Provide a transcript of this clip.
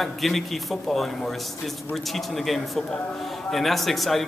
Gimmicky football anymore. We're teaching the game of football. And that's the exciting